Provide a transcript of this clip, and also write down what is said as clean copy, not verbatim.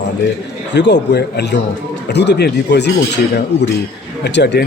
လည်းရွေးကောက်ပွဲအလွန်အထူးသဖြင့်ဒီဖွဲ့စည်းပုံအခြေခံဥပဒေအကျပ်အတည်း။